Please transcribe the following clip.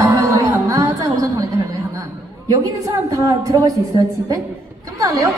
去旅行啦，真係好想同你哋去旅行啊！ 여기 있는 사람 다 들어갈 수 있어요, 집에? 咁但係你屋